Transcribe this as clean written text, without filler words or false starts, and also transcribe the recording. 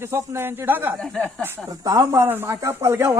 स्वप्न यांची ढगात. ताम माका पलग्या.